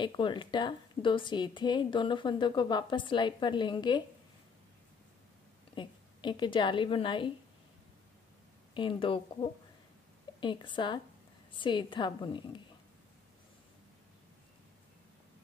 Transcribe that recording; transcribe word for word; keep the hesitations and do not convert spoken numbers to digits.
एक उल्टा, दो सीधे, दोनों फंदों को वापस सिलाई पर लेंगे। एक, एक जाली बनाई, इन दो को एक साथ सीधा बुनेंगे।